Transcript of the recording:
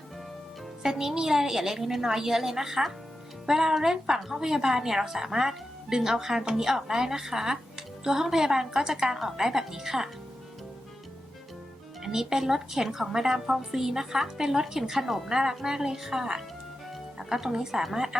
เซตนี้มีรายละเอียดเล็กๆน้อยๆเยอะเลยนะคะ เวลาเราเล่นฝั่งห้องพยาบาลเนี่ยเราสามารถดึงเอาคานตรงนี้ออกได้นะคะ ตัวห้องพยาบาลก็จะกางออกได้แบบนี้ค่ะ อันนี้เป็นรถเข็นของมาดามพอมฟรีนะคะ เป็นรถเข็นขนมน่ารักมากเลยค่ะ แล้วก็ตรงนี้สามารถ